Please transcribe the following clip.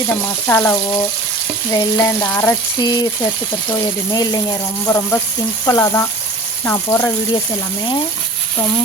இந்த மசாலாவோ வெளில இந்த அரைச்சி சேர்த்துக்கிறதோ எதுவுமே இல்லைங்க. ரொம்ப ரொம்ப சிம்பிளாக தான் நான் போடுற வீடியோஸ் எல்லாமே ரொம்ப.